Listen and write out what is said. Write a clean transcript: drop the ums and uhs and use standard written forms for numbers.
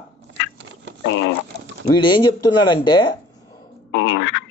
వీడేం చెప్తున్నాడంటే,